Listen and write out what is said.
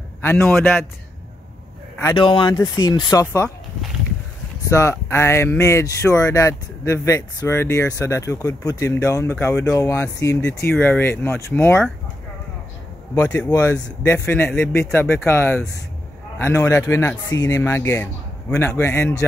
I know that I don't want to see him suffer, so I made sure that the vets were there so that we could put him down, because we don't want to see him deteriorate much more. But it was definitely bitter because I know that we're not seeing him again. We're not going to enjoy.